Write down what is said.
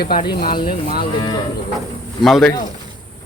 পারি মাল নেই, মাল দেখি। মাল দেখ।